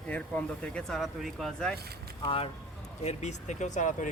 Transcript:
এর কন্দ থেকে চারা তৈরি করা যায়, আর এর বীজ থেকেও চারা তৈরি।